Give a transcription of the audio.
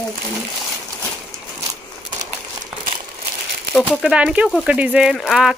ఒక్కొక్క దానికి ఒక్కొక్క డిజైన్, ఆ.